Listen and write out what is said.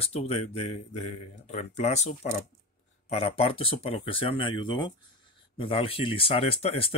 De reemplazo para partes o para lo que sea, me ayudó, ¿verdad? Agilizar este.